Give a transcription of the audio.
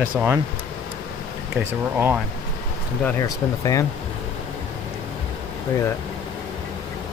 This on. Okay, so we're on. Come down here, spin the fan. Look at that.